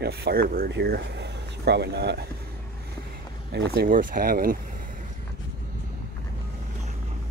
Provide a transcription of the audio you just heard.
Got a Firebird here. It's probably not anything worth having.